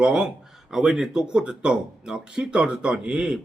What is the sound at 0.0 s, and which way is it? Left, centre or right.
A man's voice, centre.